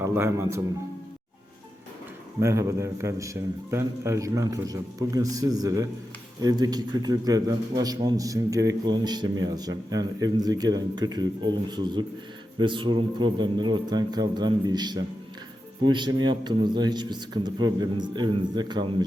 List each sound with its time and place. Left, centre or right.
0.0 s speech: centre
2.4 s a man's voice: centre